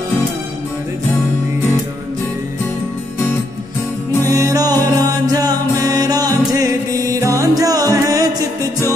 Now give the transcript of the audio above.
मर जाने रांझे। मेरा रांझा मैं रांझे दी, रांझा है चित।